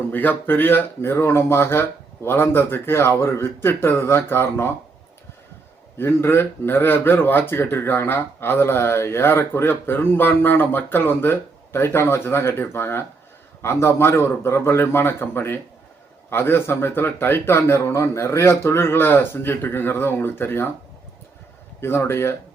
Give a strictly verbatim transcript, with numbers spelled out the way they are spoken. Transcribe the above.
மிகப்பெரிய நிறுவனமாக வளர்ந்ததுக்கு அவர் வித்திட்டது தான் காரணம். இன்று நிறைய பேர் வாட்ச் கட்டியிருக்காங்கன்னா அதில் ஏறக்குறைய பெரும்பான்மையான மக்கள் வந்து டைட்டான் வாட்ச் தான் கட்டியிருப்பாங்க. அந்த மாதிரி ஒரு பிரபல்யமான கம்பெனி. அதே சமயத்தில் டைட்டான் நிறுவனம் நிறைய தொழில்களை செஞ்சிட்டு இருக்குங்கிறது உங்களுக்கு தெரியும். இதனுடைய.